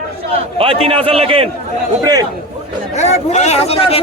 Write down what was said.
হয় 3000 লেখেন উপরে।